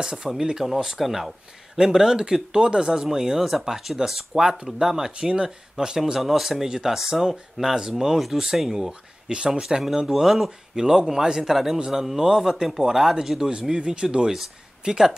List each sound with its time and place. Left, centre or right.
0.0 s speech: centre
0.9 s speech: centre
1.8 s speech: centre
6.1 s speech: centre
9.3 s speech: centre
13.5 s speech: right
14.3 s speech: centre